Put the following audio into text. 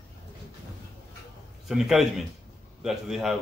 It's an encouragement that they have.